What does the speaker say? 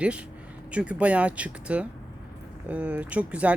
Çünkü bayağı çıktı. Çok güzel.